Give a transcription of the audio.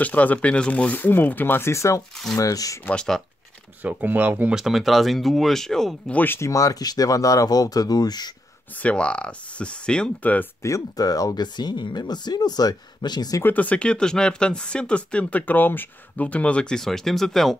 Traz apenas uma última aquisição, mas lá está. Como algumas também trazem duas, eu vou estimar que isto deve andar à volta dos, sei lá, 60, 70, algo assim. Mesmo assim, não sei. Mas sim, 50 saquetas, não é? Portanto, 60, 70 cromos de últimas aquisições. Temos então